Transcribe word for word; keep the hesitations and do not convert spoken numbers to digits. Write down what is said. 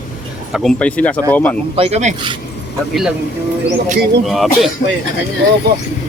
Tagumpay sila sa Toman. Tagumpay kami. Kami lang. Laki oh. Grabe. Oh, bo.